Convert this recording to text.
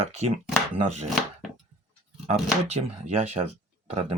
Таким ножем. А потім я зараз продемонструю.